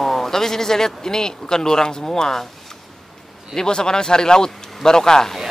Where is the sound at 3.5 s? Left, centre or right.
Left.